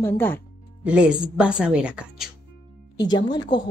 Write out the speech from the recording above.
Mandar, les vas a ver a cacho. Y llamó al cojo.